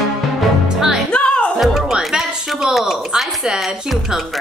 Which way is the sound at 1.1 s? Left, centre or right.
Left.